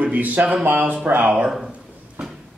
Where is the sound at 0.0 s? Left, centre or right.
Right.